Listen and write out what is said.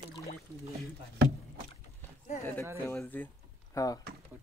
ये देखते हैं मस्जिद। हाँ।